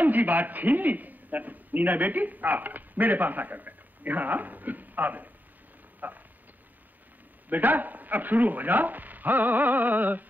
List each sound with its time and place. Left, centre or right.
0.0 s a man's voice: right
7.4 s speech: right